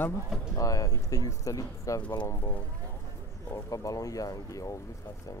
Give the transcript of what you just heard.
Ha, ikkita 100 talik gaz balon bor. Orqa balon yangi, oldi 80.